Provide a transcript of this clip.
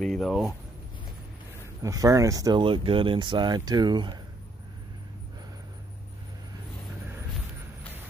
Though. The furnace still look good inside too.